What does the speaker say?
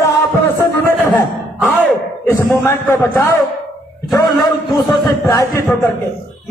आप लोगों से निवेदन है, आओ इस मूवमेंट को बचाओ। जो लोग दूसरों से प्रायोजित होकर के।